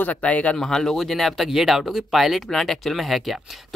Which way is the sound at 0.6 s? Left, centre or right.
Centre.